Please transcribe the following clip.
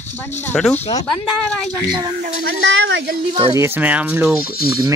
बंदा छोटू बंदा है भाई, बंदा बंदा बंदा है भाई, जल्दी। तो जी इसमें हम लोग।